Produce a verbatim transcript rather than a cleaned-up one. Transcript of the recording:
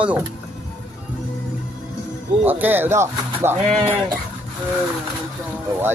Tu. Okey, udah. Bah. Oh,